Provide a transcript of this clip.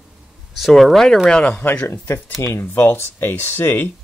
So we're right around 115 volts AC.